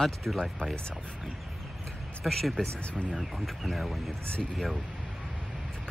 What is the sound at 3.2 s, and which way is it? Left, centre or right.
Speech, centre.